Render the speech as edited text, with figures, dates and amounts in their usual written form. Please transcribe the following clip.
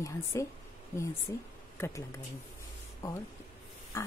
यहाँ से कट लगाएंगे और।